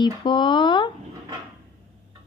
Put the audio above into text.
For.